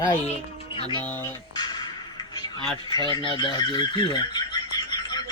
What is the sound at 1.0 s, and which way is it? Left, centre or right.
Speech, centre.